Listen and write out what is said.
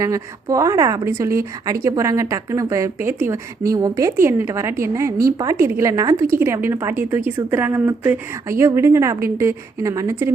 போடா அப்படின்னு சொல்லி அடிக்க போகிறாங்க. டக்குன்னு பேத்தி, நீ உன் பேத்தி என்னட்ட வராட்டி என்ன, நீ பாட்டி இருக்கல நான் தூக்கிக்கிறேன் அப்படின்னு பாட்டியை தூக்கி சுற்றுறாங்க முத்து. ஐயோ விடுங்கடா அப்படின்ட்டு என்னை மன்னிச்சிரு.